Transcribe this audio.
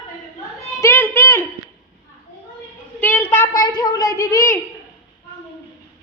तेल तेल तेल तापाय ठेवलंय दीदी.